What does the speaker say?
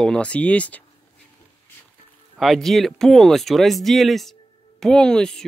У нас есть. Полностью разделись. Полностью.